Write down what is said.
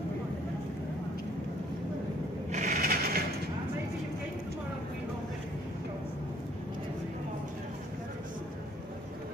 (no speech)